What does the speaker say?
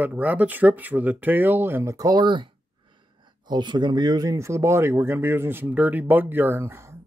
Got rabbit strips for the tail and the collar. Also going to be using for the body, we're going to be using some dirty bug yarn.